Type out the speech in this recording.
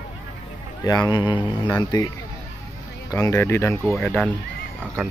Yang nanti Kang Dedi dan Ku Edan akan.